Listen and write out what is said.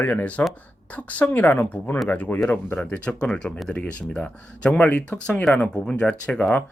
관련해서 특성이라는 부분을 가지고 여러분들한테 접근을 좀 해드리겠습니다. 정말 이 특성이라는 부분 자체가